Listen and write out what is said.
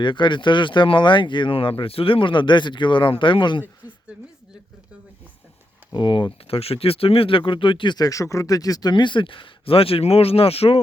Яка це ж те маленький, ну, наприклад, сюди можна 10 кг, та й можна. Це тістоміс для крутого тіста. От. Так що тістоміс для крутого тіста. Якщо круте тісто місить, значить можна що?